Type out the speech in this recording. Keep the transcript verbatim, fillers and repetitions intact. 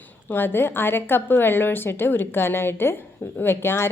അത് അര കപ്പ് വെള്ളം ഒഴിച്ചിട്ട് ഉരുക്കാനായിട്ട് വെക്കാം.